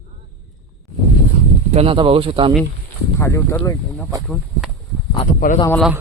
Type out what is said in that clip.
त्यांना आता बघू शकता, आम्ही खाली उतरलो इकडनं पाठवून. आता परत आम्हाला.